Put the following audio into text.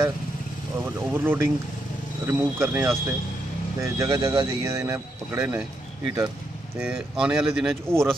Overloading remove करने आस्तै ते जगह जगह जाइयै इ'नें पकड़े न हीटर, ते आने आह्ले दिनें च होर।